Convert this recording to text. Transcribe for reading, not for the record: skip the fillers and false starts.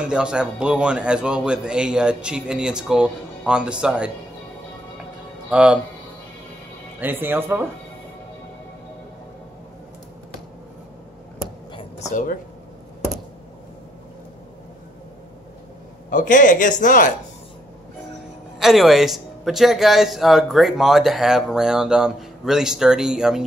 They also have a blue one as well with a Chief Indian skull on the side. Anything else, Bubba? Pan this over. Okay, I guess not. Anyways, but yeah, guys, great mod to have around. Really sturdy. I mean,